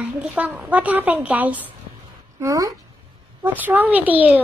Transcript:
Hindi ko, what happened, guys? Huh? What's wrong with you?